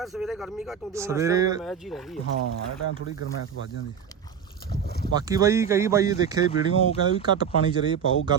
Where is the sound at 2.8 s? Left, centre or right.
Left.